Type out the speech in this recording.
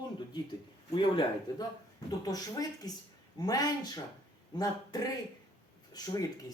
Діти, уявляєте, да? Тобто швидкість менша на 3 швидкість.